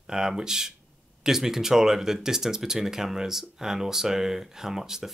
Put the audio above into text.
which gives me control over the distance between the cameras and also how much the